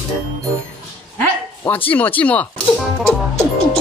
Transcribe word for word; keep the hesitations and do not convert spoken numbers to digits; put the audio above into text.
哎，哇，寂寞寂寞。